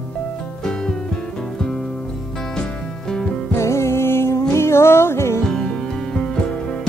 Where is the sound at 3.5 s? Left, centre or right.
Left.